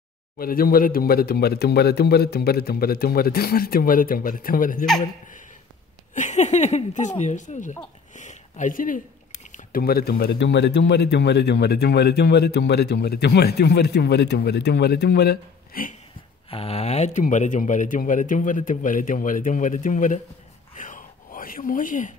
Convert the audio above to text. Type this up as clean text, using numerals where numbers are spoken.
Ты смеешься уже? А тебе? Тумбара, тумбара, тумбара, тумбара, тумбара, тумбара, тумбара, тумбара, тумбара, тумбара, тумбара, тумбара, тумбара, тумбара, тумбара, тумбара. А, тумбара, тумбара, тумбара, тумбара, тумбара, тумбара, тумбара, тумбара. Ой, може.